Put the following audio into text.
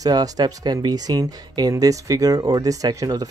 steps can be seen in this figure or this section of the